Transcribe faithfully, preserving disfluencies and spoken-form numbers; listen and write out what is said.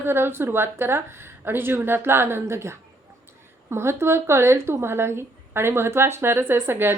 करायला सुरुवात करा आणि जीवनातला आनंद घ्या. महत्त्व कळेल तुम्हालाही आणि महत्त्व असणारच आहे सगळ्यांना.